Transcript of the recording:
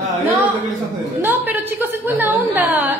No, no, pero chicos, es buena onda.